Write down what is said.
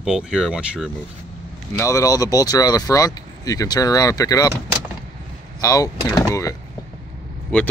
Bolt here I want you to remove. Now that all the bolts are out of the frunk, you can turn around and pick it up, out, and remove it. With